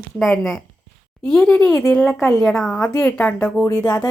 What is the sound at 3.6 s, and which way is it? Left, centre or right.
Speech, left.